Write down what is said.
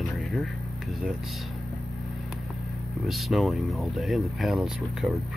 Generator, because it was snowing all day and the panels were covered.